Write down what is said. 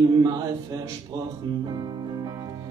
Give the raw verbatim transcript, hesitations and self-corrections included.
Mal versprochen.